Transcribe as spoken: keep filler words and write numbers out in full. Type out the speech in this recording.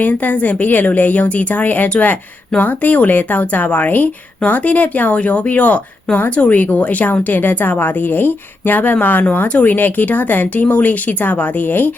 င်းတန့်စင်ပေးတယ်လို့လည်းယုံကြည်ကြတဲ့အတွက်နွားသေးကိုလည်းတောက်ကြပါတယ်။နွားသေးနဲ့ပြောင်ရောပြီးတော့နွားချိုတွေကိုအယောင်တင်တတ်ကြပါသေးတယ်။ညဘက်မှာနွားချိုတွေနဲ့ဂီတသံတီးမှုတ်လေးရှိကြပါသေးတယ်။